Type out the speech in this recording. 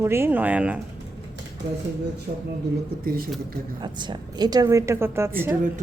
ভরি 9 আনা। প্রাইস আসবে হচ্ছে আপনার 2,30,000 টাকা। আচ্ছা, এটার ওয়েটটা কত আছে? এটার।